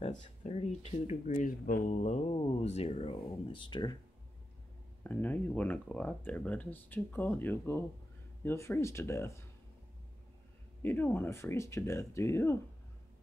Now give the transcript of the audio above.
That's 32 degrees below zero, mister. I know you want to go out there, but it's too cold. You'll freeze to death. You don't want to freeze to death, do you?